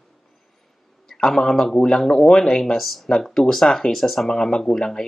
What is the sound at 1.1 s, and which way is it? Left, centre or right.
Speech, centre.